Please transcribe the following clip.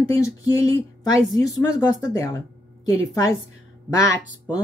Entende que ele faz isso, mas gosta dela. Que ele faz, bate,